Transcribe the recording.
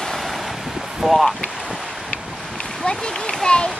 A flock. What did you say?